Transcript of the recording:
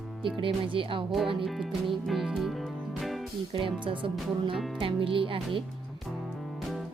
इकडे माझी आहो आणि पुतणी मुलगी, इकडे आमचा संपूर्ण फॅमिली आहे.